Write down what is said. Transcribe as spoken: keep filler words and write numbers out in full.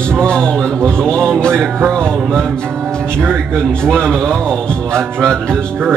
Small, and it was a long way to crawl, and I'm sure he couldn't swim at all, so I tried to discourage.